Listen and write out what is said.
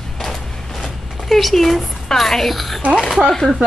There she is. Hi.